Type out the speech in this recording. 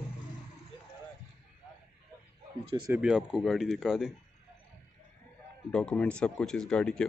पीछे से भी आपको गाड़ी दिखा दें। डॉक्यूमेंट सब कुछ इस गाड़ी के।